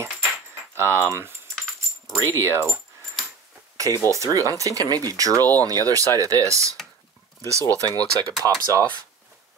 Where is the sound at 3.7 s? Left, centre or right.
Right.